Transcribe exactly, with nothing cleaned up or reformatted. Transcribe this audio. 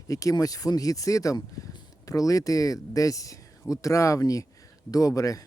Якимось фунгіцидом пролити десь у травні добре.